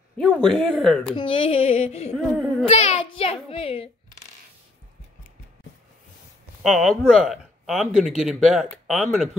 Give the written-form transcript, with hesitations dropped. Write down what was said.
You're weird. Yeah. Bad Jeffy. All right. I'm going to get him back. I'm going to